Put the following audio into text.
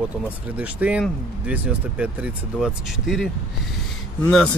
Вот у нас Вредештейн 295 30 24. Нас